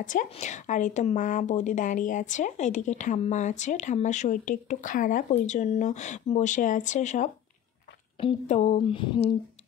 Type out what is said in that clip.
আছে। আর এই তো মা বৌদি দাঁড়িয়ে আছে, এদিকে ঠাম্মা আছে। ঠাম্মার শরীরটা একটু খারাপ, ওই জন্য বসে আছে সব। তো।